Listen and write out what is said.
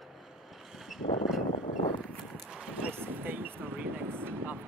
I think they use the relax.